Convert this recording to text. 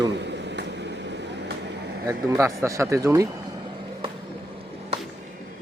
জমি, একদম রাস্তার সাথে জমি।